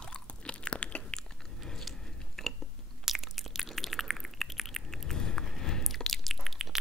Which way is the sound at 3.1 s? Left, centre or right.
Centre.